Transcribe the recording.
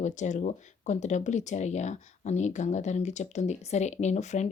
వచ్చారు, కొంత డబ్బులు ఇచ్చారయ్యా అని గంగాధరంకి చెప్తుంది. సరే నేను ఫ్రెండ్.